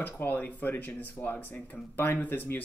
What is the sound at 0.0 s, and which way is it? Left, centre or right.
Speech, left.